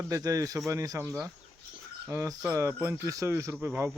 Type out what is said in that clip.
सध्याच्या हिशोबाने समजा 25-26 रुपये भाव.